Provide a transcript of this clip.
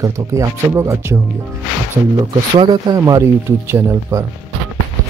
करता हूँ कि आप सब लोग अच्छे होंगे। आप सभी लोग का स्वागत है हमारे YouTube channel पर।